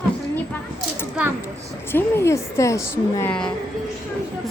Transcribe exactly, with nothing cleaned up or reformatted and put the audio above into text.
Nie patrzcie, tu bambus. Gdzie my jesteśmy?